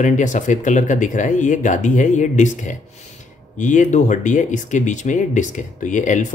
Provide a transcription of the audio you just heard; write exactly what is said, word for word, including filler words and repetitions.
या सफ़ेद कलर का दिख रहा है, ये गादी है, ये डिस्क है। ये दो हड्डी है, इसके बीच में ये डिस्क है। तो ये एल।